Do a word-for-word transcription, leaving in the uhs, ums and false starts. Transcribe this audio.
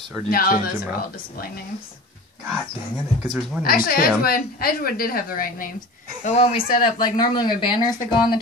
Or do you change them No, those are up? all display names. God dang it! Because there's one named Actually, Tim. Edgewood, Edgewood did have the right names. But when we set up, like normally with banners that go on the